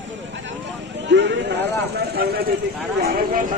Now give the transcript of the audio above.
Jewellery धारकांना सांगण्यात येते की वारंवार.